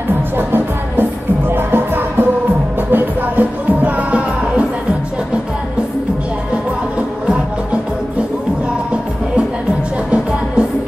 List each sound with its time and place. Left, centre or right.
0.4 s music: right